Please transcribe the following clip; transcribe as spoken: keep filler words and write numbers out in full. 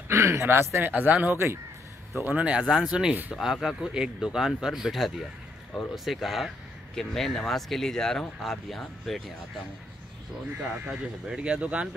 रास्ते में अज़ान हो गई तो उन्होंने अज़ान सुनी तो आका को एक दुकान पर बिठा दिया और उसे कहा कि मैं नमाज के लिए जा रहा हूँ, आप यहाँ बैठें, आता हूँ। तो उनका आका जो है बैठ गया दुकान पे।